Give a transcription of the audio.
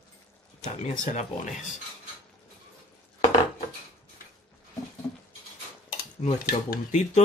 También se la pones. Nuestro puntito.